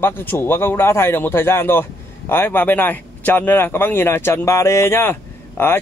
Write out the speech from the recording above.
Bác chủ bác cũng đã thay được một thời gian rồi. Đấy, và bên này trần đây này, các bác nhìn này, trần 3D nhá. Đấy.